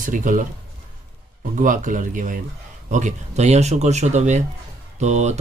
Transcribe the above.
કેસરી કલર, ભગવા કલર કહેવાય એને. ઓકે, તો અહીંયા શું કરશો તમે? તો